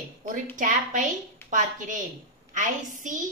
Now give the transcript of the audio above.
ஒரு டேப்பை பார்க்கிறேன். I see.